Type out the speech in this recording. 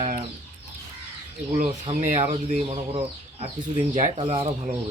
এগুলো সামনে আরও যদি মনে করো আর কিছুদিন যায় তাহলে আরও ভালো হবে।